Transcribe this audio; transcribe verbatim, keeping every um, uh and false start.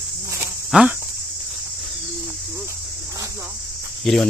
ಹಾಂ, ಇರಿ. ಒಂದು.